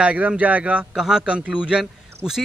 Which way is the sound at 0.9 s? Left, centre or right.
Centre.